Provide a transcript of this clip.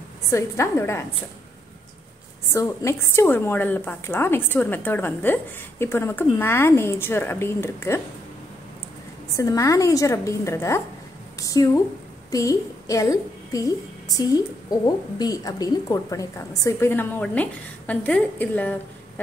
So இதுதான் இதோட answer. So next ஒரு மாடலில் பார்க்கலாம். நெக்ஸ்ட் ஒரு மெத்தட் வந்து இப்போ நமக்கு மேனேஜர் அப்படின்னு இருக்கு. ஸோ இந்த மேனேஜர் அப்படின்றத Q P L P T O B அப்படின்னு கோட் பண்ணியிருக்காங்க. ஸோ இப்போ இது நம்ம உடனே வந்து இதில்